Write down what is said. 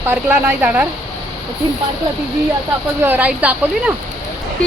पार्कला नाही जाणार. थीम पार्कला ती जी आता आपण राईड दाखवली ना ती.